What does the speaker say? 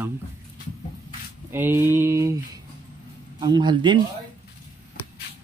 Eh, ang mahal din.